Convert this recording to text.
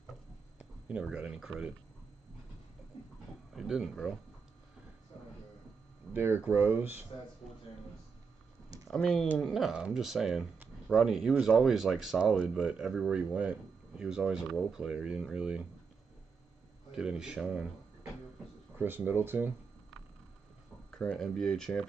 He never got any credit. He didn't, bro. Derrick Rose. Sad sports analyst. I mean, no, I'm just saying. Rodney, he was always like solid, but everywhere he went, he was always a role player. He didn't really get any shine. Khris Middleton, current NBA champion.